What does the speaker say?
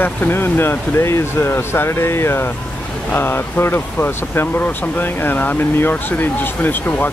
Afternoon. Today is Saturday, 3rd of September or something, and I'm in New York City. Just finished to watch.